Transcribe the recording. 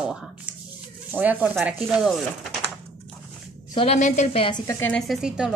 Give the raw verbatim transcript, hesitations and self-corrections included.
Hoja. Voy a cortar, aquí lo doblo. Solamente el pedacito que necesito.